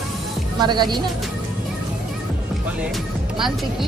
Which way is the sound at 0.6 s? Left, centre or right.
Centre.